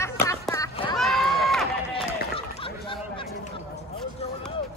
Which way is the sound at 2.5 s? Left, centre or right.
Centre.